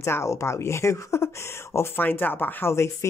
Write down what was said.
Out about you or find out about how they feel.